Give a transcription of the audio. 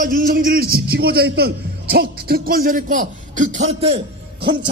윤석열을 지키고자 했던 저 특권 세력과 그 카르텔 검찰.